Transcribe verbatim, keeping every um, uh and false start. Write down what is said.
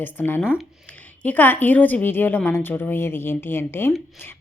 చేస్తున్నాను. ఇక ఈరోజు వీడియోలో మనం చూడబోయేది ఏంటి అంటే,